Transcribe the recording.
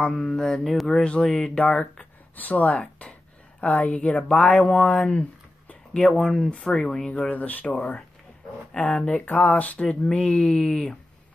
On the new Grizzly Dark Select. You get a buy one, get one free when you go to the store. And it costed me